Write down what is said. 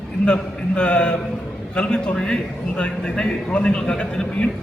இந்த கல்வித்துறையை இந்த இதை குழந்தைகளுக்காக திருப்பியும்.